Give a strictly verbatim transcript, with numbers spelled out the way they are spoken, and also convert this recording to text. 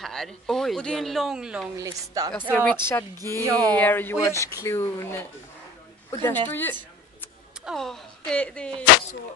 Här. Oj. Och det är en lång, lång lista. Jag ser Ja. Richard Gere, Ja. George Clooney. Och där står ju. Ja, det, det är ju så.